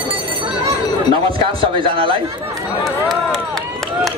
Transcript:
नमस्कार सबैजनालाई।